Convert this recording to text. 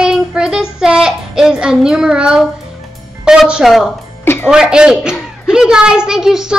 Rating for this set is a numero ocho, or 8. Hey guys, thank you so